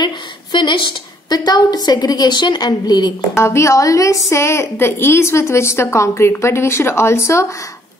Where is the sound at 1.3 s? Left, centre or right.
Left.